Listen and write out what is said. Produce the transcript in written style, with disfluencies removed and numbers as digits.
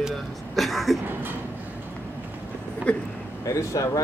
Hey, this shot right.